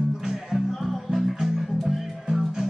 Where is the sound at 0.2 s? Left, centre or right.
Centre.